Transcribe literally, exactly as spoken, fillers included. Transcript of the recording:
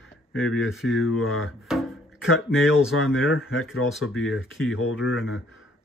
Maybe a few uh, cut nails on there. That could also be a key holder and a